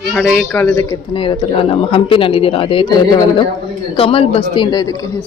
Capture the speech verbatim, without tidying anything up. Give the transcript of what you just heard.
ಹಳೆಯ ಕಾಲದ ಕೆತ್ತನೆ ಇರುತ್ತಲ್ಲ, ನಮ್ಮ ಹಂಪಿನಲ್ಲಿ ಇದೆಯಲ್ಲ, ಅದೇ ಥರದ ಒಂದು ಕಮಲ್ ಬಸ್ತಿಯಿಂದ ಇದಕ್ಕೆ ಹೆಸರು.